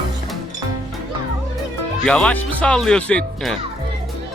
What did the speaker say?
Yavaş mı sallıyorsun? He.